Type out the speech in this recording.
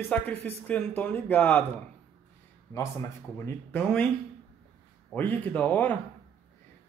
Sacrifício que vocês não estão ligados, mano. Nossa, mas ficou bonitão, hein? Olha que da hora.